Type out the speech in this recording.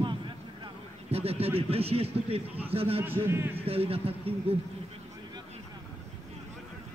Pogotowie też jest tutaj w zanadrzu, stoi na parkingu.